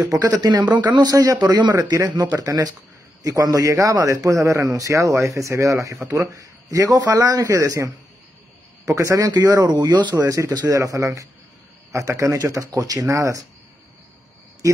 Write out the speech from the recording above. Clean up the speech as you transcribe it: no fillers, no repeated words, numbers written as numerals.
¿Por qué te tienen bronca? No sé ya, pero yo me retiré, no pertenezco. Y cuando llegaba, después de haber renunciado a FSB, a la jefatura, llegó Falange, decían. Porque sabían que yo era orgulloso de decir que soy de la Falange. Hasta que han hecho estas cochinadas. Y